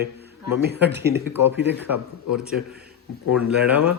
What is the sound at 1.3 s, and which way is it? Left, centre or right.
Speech, centre.